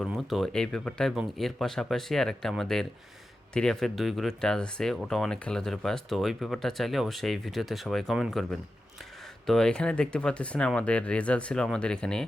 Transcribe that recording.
করবো। তো এই পেপারটা এবং এর পাশাপাশি আর একটা আমাদের 3F-এর 2 গ্রুপ টাচ আছে, ওটা অনেক খেলাধুলা পাস। তো ওই পেপারটা চাইলে অবশ্যই এই ভিডিওতে সবাই কমেন্ট করবেন। তো এখানে দেখতে পাচ্ছেন আমাদের রেজাল্ট ছিল আমাদের এখানে।